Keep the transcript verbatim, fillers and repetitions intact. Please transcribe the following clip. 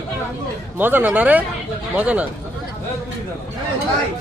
মজা না? না রে, মজা না।